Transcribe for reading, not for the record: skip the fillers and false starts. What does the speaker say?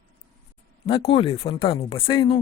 На колі фонтану басейну.